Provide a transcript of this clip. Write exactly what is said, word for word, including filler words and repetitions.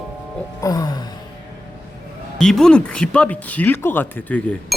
어, 아. 이분은 귓밥이 길 것 같아, 되게.